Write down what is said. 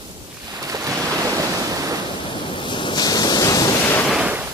(no speech)